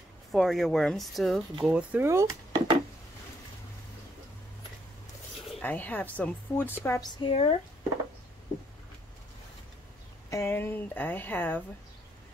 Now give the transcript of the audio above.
for your worms to go through. I have some food scraps here, and I have